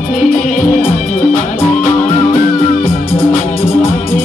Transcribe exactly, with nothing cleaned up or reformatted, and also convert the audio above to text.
आँखीले हान्यो मलाई।